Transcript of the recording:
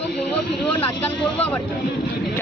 ঘুরবো ফিরবো, নাচ গান করবো, আবার কি।